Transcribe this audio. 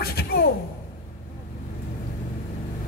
시키고.